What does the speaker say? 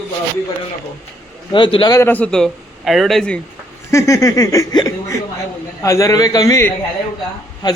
अभी बनवू नको. तुला काय त्रास होतो? ॲडव्हर्टायझिंग. 1000 रुपये कमी. घ्यायला येऊ का?